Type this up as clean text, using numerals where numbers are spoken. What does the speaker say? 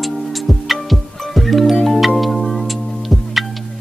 (no speech)